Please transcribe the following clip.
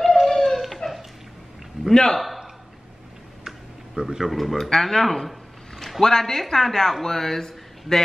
No. Better be careful, little buddy. I know. What I did find out was that